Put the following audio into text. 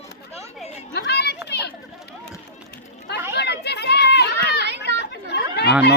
No.